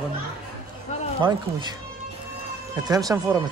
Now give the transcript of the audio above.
ما ينكمش. انت هم سنفوره.